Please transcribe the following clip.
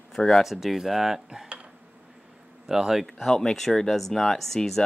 Forgot to do that. That'll help make sure it does not seize